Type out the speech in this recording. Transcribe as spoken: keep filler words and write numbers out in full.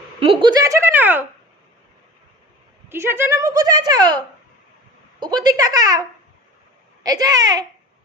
মুখ গুজে আছো কেন? কিসের জন্য মুখ গুজে আছো? উপর দিক তাকাও। এই যে।